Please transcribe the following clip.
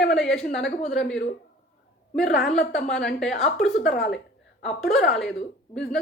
ఏమైనా చేసింది అనకపోదురా మీరు? మీరు రాన్లత్తమ్మా అని అంటే అప్పుడు సుద్ధ రాలే, అప్పుడు రాలేదు. బిజినెస్.